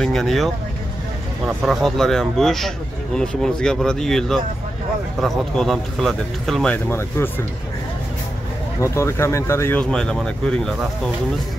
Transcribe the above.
Qilingani yo'q. Mana проход lari ham bo'sh. Unisi bunisi gapiradi, yo'lda проход ga odam tiqiladi deb. Tiqilmaydi, mana ko'rsin. Noto'g'ri kommentariy yozmanglar, mana ko'ringlar, avtobusimiz.